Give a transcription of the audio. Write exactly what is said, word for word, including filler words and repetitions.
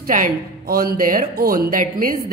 Stand on their own. That means.